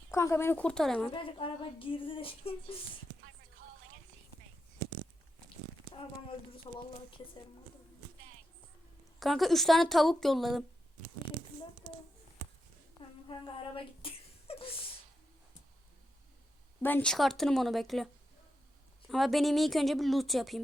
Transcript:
Kanka, beni kurtar hemen. Birazcık araba girdi de şimdi. Adam öldürürse vallahi keserim adamı. Kanka, 3 tane tavuk yolladım. Teşekkürler de. Tamam kanka, araba gitti. Ben çıkartırım onu, bekle. Ama benim ilk önce bir loot yapayım.